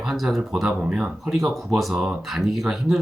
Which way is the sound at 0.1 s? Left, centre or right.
Centre.